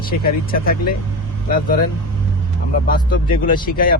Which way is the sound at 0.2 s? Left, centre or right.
Left.